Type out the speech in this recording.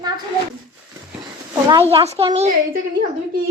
তো গাইজ, আজকে আমি এই জায়গায় নিহাল, তুমি কি?